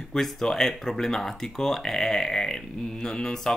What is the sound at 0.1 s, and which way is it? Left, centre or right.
Speech, centre.